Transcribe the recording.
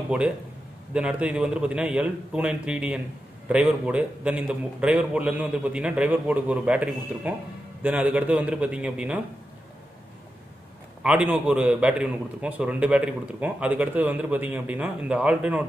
Board. தென் அடுத்து இது வந்து பார்த்தீங்கன்னா L293DN driver board. தென் இந்த டிரைவர் போர்டுலேருந்து வந்து பார்த்தீங்கன்னா டிரைவர் போர்டுக்கு ஒரு பேட்டரி கொடுத்துருக்கோம். தென் அதுக்கடுத்து வந்து பார்த்தீங்க அப்படின்னா ஆடினோக்கு ஒரு பேட்டரி ஒன்று கொடுத்துருக்கோம். ஸோ ரெண்டு பேட்டரி கொடுத்துருக்கோம். அதுக்கடுத்து வந்து பார்த்தீங்க அப்படின்னா இந்த ஆர்டினோ.